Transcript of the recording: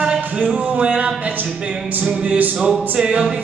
A clue, and I bet you've been to this hotel.